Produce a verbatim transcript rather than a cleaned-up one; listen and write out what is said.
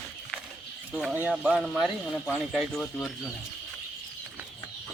તો અહીંયા બાણ મારી અને પાણી કાઢ્યું હતું અર્જુને.